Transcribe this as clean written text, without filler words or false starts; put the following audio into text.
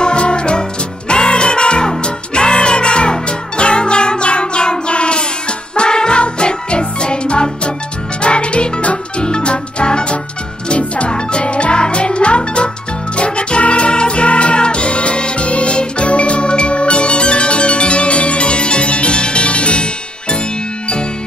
Maremau, Maremau, mau, mau, mau, mau, mau. Maremau, perché sei morto? Pane e vin non ti mancava, l'insalata era nell'orto e una casa avevi tu.